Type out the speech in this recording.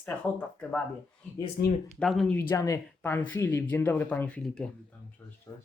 Hota w kebabie. Jest nim dawno niewidziany pan Filip. Dzień dobry, panie Filipie. Witam, cześć, cześć.